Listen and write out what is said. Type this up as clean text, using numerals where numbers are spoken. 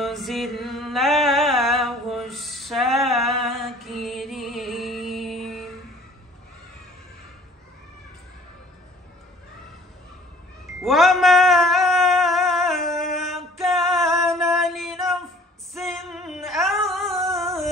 الله الشاكرين. وما كان لنفس أن